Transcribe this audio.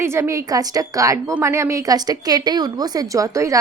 যে আমি এই কাজটা কাটবো মানে আমি এই কাজটা কেটেই উঠবো, সে যতই।